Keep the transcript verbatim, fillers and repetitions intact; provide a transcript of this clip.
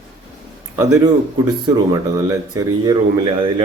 അതൊരു കുടിസ് റൂം കേട്ടോ, നല്ല ചെറിയ റൂമിൽ അതിൽ.